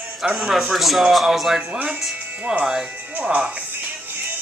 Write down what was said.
I remember I first saw it, I was like, what? Why? Why?